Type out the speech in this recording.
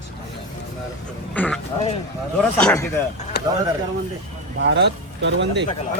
जोरात सांगा तिथं. भारत करवंदे.